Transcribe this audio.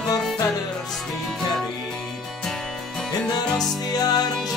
Our feathers we carried in the rusty iron.